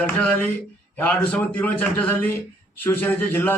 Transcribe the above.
चर्चा झाली. या 8 दिवसामध्ये 3 वेळा चर्चा झाली. शिवसेनेचे जिल्हा.